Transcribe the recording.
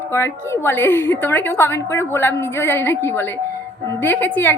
করার কি বলে, তোমরা কেউ কমেন্ট করে বলো, আমি নিজেও জানি না কি বলে। দেখেছি।